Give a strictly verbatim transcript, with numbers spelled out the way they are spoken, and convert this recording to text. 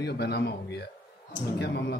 बैनामा हो गया है, तो क्या मामला?